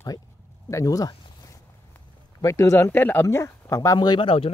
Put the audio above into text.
Đấy, đã nhú rồi. Vậy từ giờ đến Tết là ấm nhá. Khoảng 30 bắt đầu chúng.